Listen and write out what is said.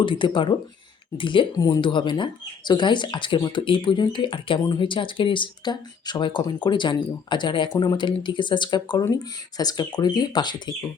দিতে পারো, দিলে মন্দ হবে না। সো গাইজ, আজকের মতো এই পর্যন্তই। আর কেমন হয়েছে আজকের রেসিপিটা সবাই কমেন্ট করে জানিও। আর যারা এখন আমার চ্যানেলটিকে সাবস্ক্রাইব করোনি, সাবস্ক্রাইব করে দিয়ে পাশে থেকো।